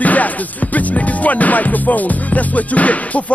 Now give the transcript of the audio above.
Bastards. Bitch niggas run the microphones. That's what you get for.